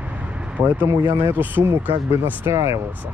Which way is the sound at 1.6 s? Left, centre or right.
Right.